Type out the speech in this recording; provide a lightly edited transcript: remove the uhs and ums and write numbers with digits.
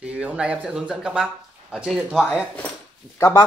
Thì hôm nay em sẽ hướng dẫn các bác ở trên điện thoại ấy, các bác.